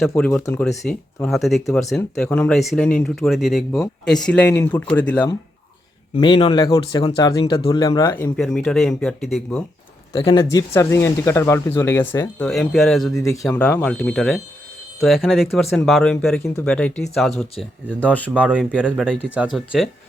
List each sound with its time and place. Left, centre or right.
0.1 s speech: centre
6.1 s speech: left; by 9.6 s centre
10.1 s speech: centre
13.1 s speech: centre
18.3 s speech: centre